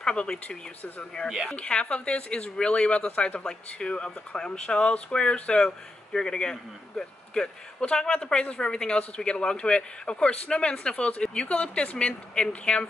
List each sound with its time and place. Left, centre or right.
0.0 s a man's voice: centre